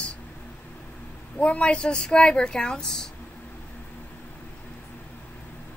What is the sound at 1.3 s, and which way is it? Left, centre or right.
Speech, left.